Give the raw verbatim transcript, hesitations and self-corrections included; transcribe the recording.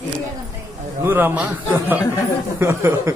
నువ్వు రామ్మా.